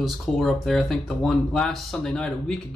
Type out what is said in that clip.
It was cooler up there. I think the one last Sunday night a week ago.